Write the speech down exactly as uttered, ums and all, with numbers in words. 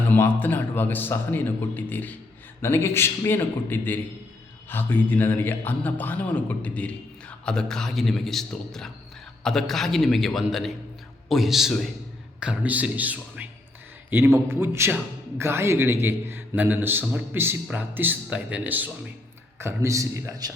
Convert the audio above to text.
ನಾನು ಮಾತನಾಡುವಾಗ ಸಹನೆಯನ್ನು ಕೊಟ್ಟಿದ್ದೀರಿ, ನನಗೆ ಕ್ಷಮೆಯನ್ನು ಕೊಟ್ಟಿದ್ದೀರಿ ಹಾಗೂ ಈ ದಿನ ನನಗೆ ಅನ್ನಪಾನವನ್ನು ಕೊಟ್ಟಿದ್ದೀರಿ. ಅದಕ್ಕಾಗಿ ನಿಮಗೆ ಸ್ತೋತ್ರ, ಅದಕ್ಕಾಗಿ ನಿಮಗೆ ವಂದನೆ. ಓ ಯೇಸುವೆ, ಕರುಣಿಸಿರಿ ಸ್ವಾಮಿ. ಈ ನಿಮ್ಮ ಪೂಜ್ಯ ಗಾಯಗಳಿಗೆ ನನ್ನನ್ನು ಸಮರ್ಪಿಸಿ ಪ್ರಾರ್ಥಿಸುತ್ತಾ ಇದ್ದೇನೆ ಸ್ವಾಮಿ, ಕರುಣಿಸಿರಿ ರಾಜ.